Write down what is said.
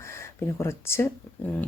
പിന്നെ കുറച്ച്